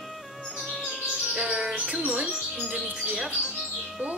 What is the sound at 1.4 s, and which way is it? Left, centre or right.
Music, centre.